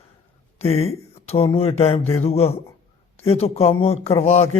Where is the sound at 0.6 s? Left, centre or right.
Left.